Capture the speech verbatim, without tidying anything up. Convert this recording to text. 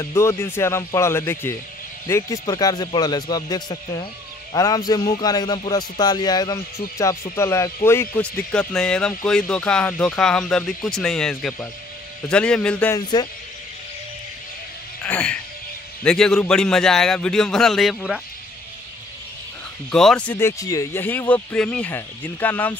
दो दिन से आराम पड़ल है। देखिए देखिए किस प्रकार से पड़ल है, इसको आप देख सकते हैं। आराम से मुंह कान एकदम पूरा सुता लिया, एकदम चुपचाप सुतल है, कोई कुछ दिक्कत नहीं है, एकदम कोई धोखा धोखा हमदर्दी कुछ नहीं है इसके पास। तो चलिए मिलते हैं इनसे। देखिए गुरु बड़ी मजा आएगा, वीडियो में बनल रहिए पूरा। गौर से देखिए, यही वो प्रेमी है जिनका नाम।